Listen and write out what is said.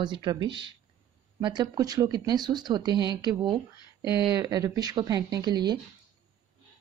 Was it rubbish? मतलब कुछ लोग इतने सुस्त होते हैं कि वो रबिश को फेंकने के लिए।